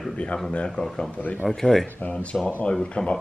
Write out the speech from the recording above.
De Havilland Aircraft Company. Okay. And so I would come up.